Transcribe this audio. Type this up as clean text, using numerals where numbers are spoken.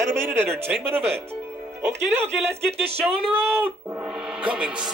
Animated entertainment event. Okie dokie, let's get this show on the road. Coming.